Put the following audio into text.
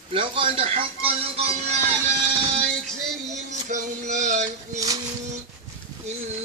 لقد حق القول على أكثرهم فهم لا يؤمنون.